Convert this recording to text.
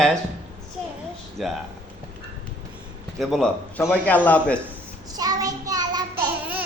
শেষ। যা কে বলো সবাইকে আল্লাহ হাফেজ। সবাইকে আল্লাহ হাফেজ।